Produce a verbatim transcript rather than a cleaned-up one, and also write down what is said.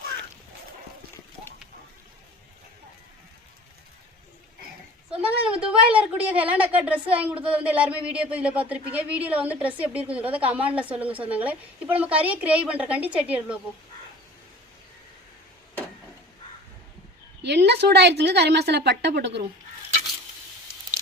சொந்தங்களே, நம்ம துபாயில் இருக்கக்கூடிய ஹெலான் அக்கா ட்ரெஸ் வாங்கி கொடுத்தது வந்து எல்லாருமே வீடியோ பதிவில் பார்த்துருப்பீங்க. வீடியோவில் வந்து ட்ரெஸ் எப்படி இருக்குங்கிறத கமெண்ட்ல சொல்லுங்க சொந்தங்களே. இப்போ நம்ம கறியை கிரேவி பண்ணுறக்காண்டி சட்டி எடுத்து வைப்போம். எண்ணெய் சூடாயிருச்சுங்க. கறி மசாலா பட்டை போட்டுக்கிறோம்.